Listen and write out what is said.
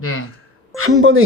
네. 한 번에.